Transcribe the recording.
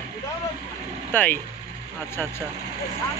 তাই? আচ্ছা আচ্ছা।